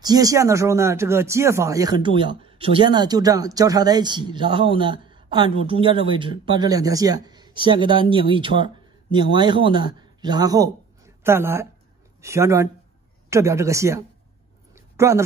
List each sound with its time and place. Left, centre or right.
0.0 s speech: centre